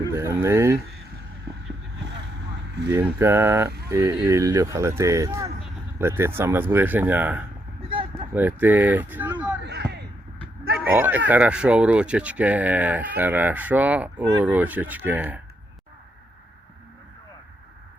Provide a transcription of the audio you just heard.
Денний. Дімка і Ілюха летить. Летить сам на зближення. Летить. Ой, хорошо в ручечки. Хорошо у ручечки.